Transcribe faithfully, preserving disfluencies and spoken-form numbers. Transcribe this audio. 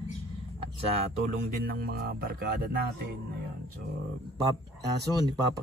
At sa tulong din ng mga barkada natin. Ayun. So, pap, uh, soon, ipapa